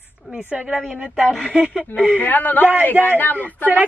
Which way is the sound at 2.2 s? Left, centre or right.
Left.